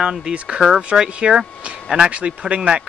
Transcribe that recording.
These curves right here and actually putting that